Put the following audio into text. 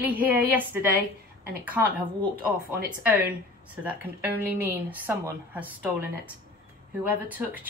Here yesterday, and it can't have walked off on its own, so that can only mean someone has stolen it. Whoever took